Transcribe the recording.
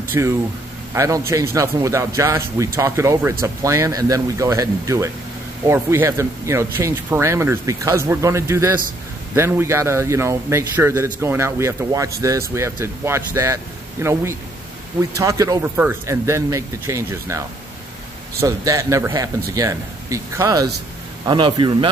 To, I don't change nothing without Josh. We talk it over. It's a plan, and then we go ahead and do it. Or if we have to, you know, change parameters because we're going to do this, then we got to, you know, make sure that it's going out. We have to watch this. We have to watch that. You know, we talk it over first and then make the changes now, so that that never happens again. Because I don't know if you remember.